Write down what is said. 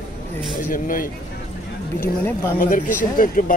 এই জন্যই বিডি মানে বাংলাদেশ। আমাদেরকে কিন্তু একটু।